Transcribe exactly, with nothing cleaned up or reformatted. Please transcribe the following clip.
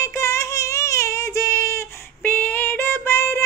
कहे जे पेड़।